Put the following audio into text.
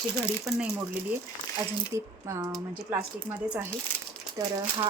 घडी पण नाही मोडलेली आहे अजून, ती म्हणजे प्लास्टिकमध्येच आहे. तर हा.